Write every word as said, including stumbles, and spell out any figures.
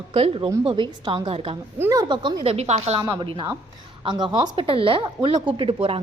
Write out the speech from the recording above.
மக்கள் ரொம்பவே ஸ்ட்ராங்காக இருக்காங்க. இன்னொரு பக்கம் இதை எப்படி பார்க்கலாம் அப்படின்னா, அங்கே ஹாஸ்பிட்டலில் உள்ளே கூப்பிட்டுட்டு போகிறாங்க.